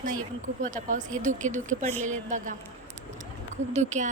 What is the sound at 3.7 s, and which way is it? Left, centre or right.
Speech, right.